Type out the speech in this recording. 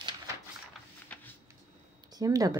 Всем добра.